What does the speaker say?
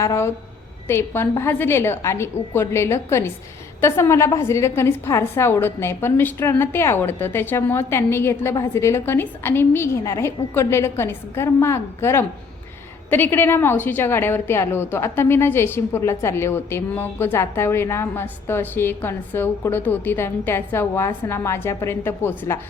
आहोत ते पण भाजलेलं आणि उकडलेलं कणीस. तसं मला भाजलेलं कणीस फारसं आवडत नाही, पण मिस्टरांना ते आवडतं, त्याच्यामुळं त्यांनी घेतलं भाजलेलं कणीस आणि मी घेणार आहे उकडलेलं कणीस गरमागरम. तर इकडे ना मावशीच्या गाड्यावरती आलो होतो. आता मी ना जयसिंगपूरला चालले होते. मग जाता वेळी ना मस्त अशी कणसं उकडत होती आणि त्याचा वास ना माझ्यापर्यंत पोचला.